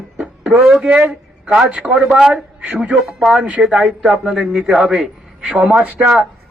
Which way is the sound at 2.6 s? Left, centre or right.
Right.